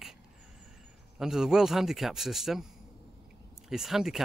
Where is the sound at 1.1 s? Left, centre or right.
Centre.